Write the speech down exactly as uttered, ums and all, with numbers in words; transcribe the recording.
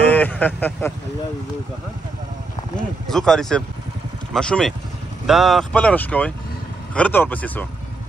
الله دې جوړ کړه. ځو قاري صاحب. ماشومې دا خپله رش کوئ، غره ته ورپسې سو.